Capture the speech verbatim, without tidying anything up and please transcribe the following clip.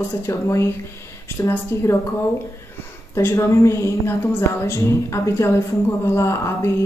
Podstate od mojich štrnástich rokov. Takže veľmi mi na tom záleží, mm. aby ďalej fungovala, aby